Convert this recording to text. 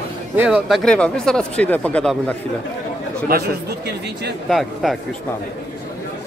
Nie no, nagrywam, wiesz, zaraz przyjdę, pogadamy na chwilę. Masz już z Dudkiem zdjęcie? Tak, już mam.